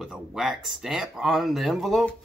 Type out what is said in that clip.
With a wax stamp on the envelope.